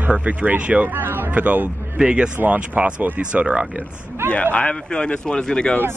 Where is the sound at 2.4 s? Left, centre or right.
Right.